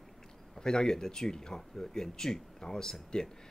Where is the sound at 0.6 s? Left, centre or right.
Left.